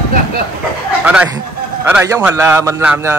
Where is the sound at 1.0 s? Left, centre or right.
Centre.